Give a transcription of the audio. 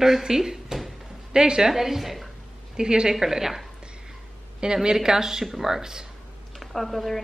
Productief. Deze? Ja, die is leuk. Die vind je zeker leuk. Ja. In de Amerikaanse supermarkt. Oh, ik wil er.